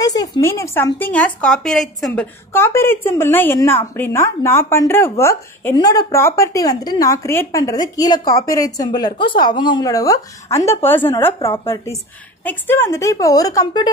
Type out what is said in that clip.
If mean if something has copyright symbol. Copyright சிம்பிள்னா என்ன அப்படின்னா, நான் பண்ணுற ஒர்க், என்னோட ப்ராப்பர்ட்டி வந்துட்டு நான் கிரியேட் பண்ணுறது கீழே காப்பிரைட் சிம்பிள் இருக்கும். ஸோ அவங்கவுங்களோட ஒர்க் அந்த பர்சனோட ப்ராப்பர்ட்டிஸ். நெக்ஸ்ட் வந்துட்டு இப்போ ஒரு கம்ப்யூட்டர்.